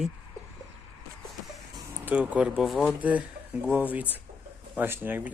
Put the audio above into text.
Tu korbowody, głowic. Właśnie, jak